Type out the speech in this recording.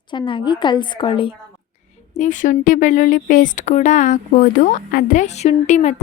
ಚೆನ್ನಾಗಿ ಕಲಿಸ್ಕೊಳ್ಳಿ. ನೀವು ಶುಂಠಿ ಬೆಳ್ಳುಳ್ಳಿ ಪೇಸ್ಟ್ ಕೂಡ ಹಾಕ್ಬೋದು, ಆದರೆ ಶುಂಠಿ ಮತ್ತು.